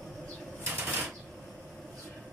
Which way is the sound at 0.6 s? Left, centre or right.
Right.